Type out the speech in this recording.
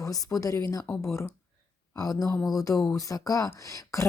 Господареві на обору, а одного молодого гусака.